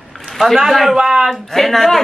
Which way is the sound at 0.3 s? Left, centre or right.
Centre.